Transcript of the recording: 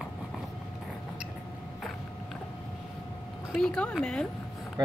Where you going, man?